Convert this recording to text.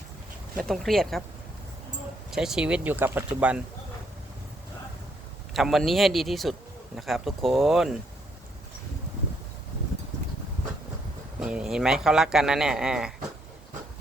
ไม่ต้องเครียดครับ ใช้ชีวิตอยู่กับปัจจุบัน ทำวันนี้ให้ดีที่สุดนะครับทุกคน นี่เห็นไหมเขารักกันนะเนี่ย